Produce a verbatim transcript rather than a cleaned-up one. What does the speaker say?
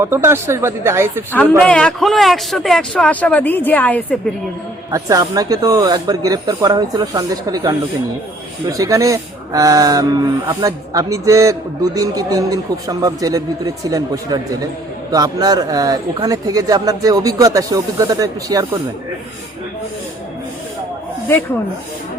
কতটা আশ্বাসবাদী যে আইএসএফ? আমরা এখনো একশোতে একশো আশাবাদী যে আইএসএফ বেরিয়ে যাবে। আচ্ছা, আপনাকে তো একবার গ্রেপ্তার করা হয়েছিল সন্দেশখালী কাণ্ডকে নিয়ে, তো সেখানে আম, আপনার আপনি যে দুদিন কি তিন দিন খুব সম্ভব জেলের ভিতরে ছিলেন, বসিরহাট জেলে, তো আপনার আহ, ওখানে থেকে যে আপনার যে অভিজ্ঞতা, সে অভিজ্ঞতাটা একটু শেয়ার করবেন? দেখুন।